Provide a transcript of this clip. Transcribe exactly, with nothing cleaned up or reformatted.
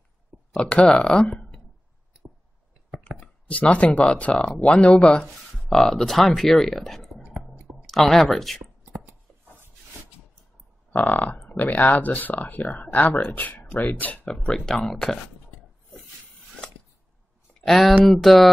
occur is nothing but uh, one over uh, the time period on average. Uh, let me add this uh, here, average rate of breakdown occur. And uh,